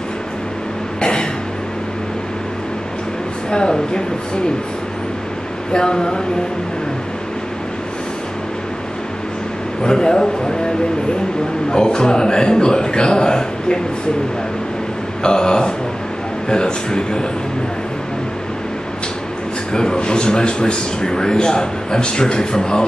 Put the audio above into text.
So, different cities. Illinois and What been to Oakland, I've been to England. Oakland and England, God. Different cities I've been to. Uh-huh. Yeah, that's pretty good. In England. It's good. Well, those are nice places to be raised in. I'm strictly from Hollywood.